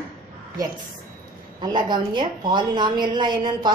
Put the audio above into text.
X. நல்லா கவனிங்க, பாலினாமியல்னா என்னன்னு.